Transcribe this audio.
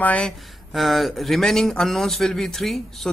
My remaining unknowns will be 3. So